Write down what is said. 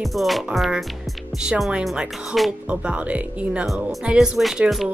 People are showing like hope about it, you know. I just wish there was a